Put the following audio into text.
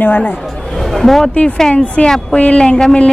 वाला है। बहुत ही फैंसी आपको ये लहंगा मिलने।